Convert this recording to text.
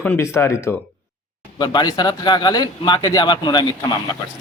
এখন বিস্তারিত। এবার বাড়ি ছাড়া থাকাকালীন মাকে দিয়ে আবার পুনরায় মিথ্যা মামলা করছে।